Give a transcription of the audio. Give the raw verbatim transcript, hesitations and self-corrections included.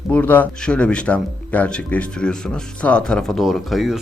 Burada şöyle bir işlem gerçekleştiriyorsunuz. Sağ tarafa doğru kayıyorsunuz.